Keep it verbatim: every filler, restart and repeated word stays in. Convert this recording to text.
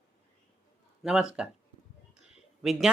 नमस्कार. विज्ञान.